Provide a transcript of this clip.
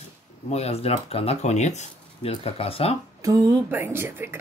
Moja zdrapka na koniec. Wielka kasa. Tu będzie wygrana.